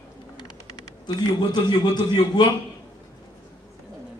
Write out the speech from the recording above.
Tuthiĩ ũguo, tuthiĩ ũguo, tuthiĩ ũguo.